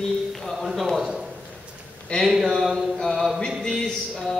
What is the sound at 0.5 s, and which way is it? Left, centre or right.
Speech, centre.